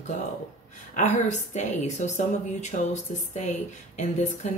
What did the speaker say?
Go. I heard stay. So some of you chose to stay in this connection.